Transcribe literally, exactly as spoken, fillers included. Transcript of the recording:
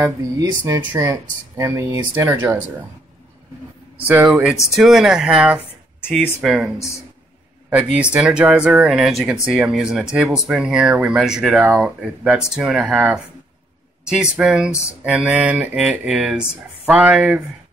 The yeast nutrient and the yeast energizer. So it's two and a half teaspoons of yeast energizer, and as you can see, I'm using a tablespoon here. We measured it out. It, that's two and a half teaspoons, and then it is five.